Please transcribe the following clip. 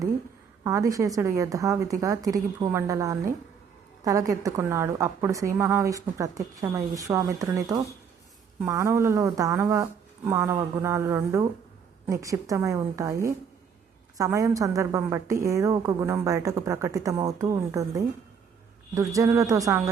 ఆదిశేషుడు యథావిధిగా తిరిగి భూమండలాన్ని తలకెత్తుకున్నాడు. అప్పుడు శ్రీ మహావిష్ణువు ప్రత్యక్షమై విశ్వామిత్రునితో, మానవులలో దానవ మానవ గుణాలు రెండూ నిక్షిప్తమై ఉంటాయి. సమయం సందర్భం బట్టి ఏదో ఒక గుణం బయటకు ప్రకటితమవుతూ ఉంటుంది. దుర్జనులతో.